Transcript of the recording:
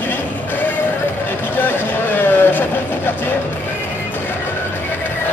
Et Pika qui est champion de tout quartier.